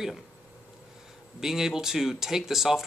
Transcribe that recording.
Being able to take the software.